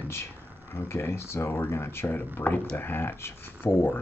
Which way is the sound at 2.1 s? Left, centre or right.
Left.